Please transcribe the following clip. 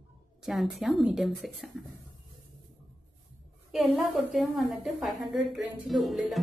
ജാൻസിയ medium സൈസാണ്. ഈ എല്ലാ കുർത്തിയും വന്നിട്ട് 500 റേഞ്ചിൽ ഉള്ളിലാണ്.